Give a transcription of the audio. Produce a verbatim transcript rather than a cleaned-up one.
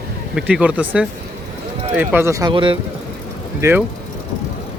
বিক্রি করতেছে। এই পাশে সাগরের ঢেউ।